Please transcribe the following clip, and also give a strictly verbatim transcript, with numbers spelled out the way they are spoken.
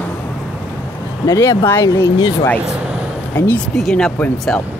Now they're violating his rights, and he's speaking up for himself.